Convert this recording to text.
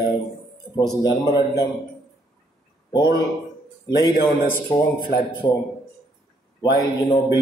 Professor Dharmaratnam all lay down a strong platform while, you know,